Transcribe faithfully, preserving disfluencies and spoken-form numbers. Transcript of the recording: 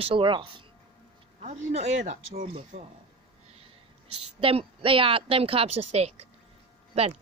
Were off. How did you not hear that tone before? Them they are them carbs are thick. Ben.